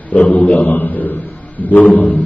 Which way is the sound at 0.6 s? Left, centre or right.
Left.